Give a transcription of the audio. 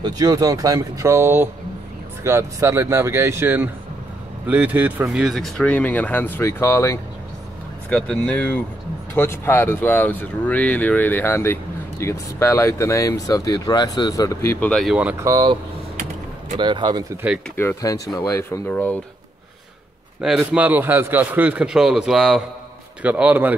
So dual zone climate control, it's got satellite navigation, Bluetooth for music streaming and hands-free calling. It's got the new touchpad as well, which is really, really handy. You can spell out the names of the addresses or the people that you want to call without having to take your attention away from the road. Now this model has got cruise control as well. It's got automatic